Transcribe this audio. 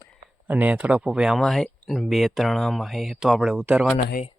અને થોડાક પપૈયા આમાં છે, બે ત્રણ આમાં છે, તો આપણે ઉતારવાના છે.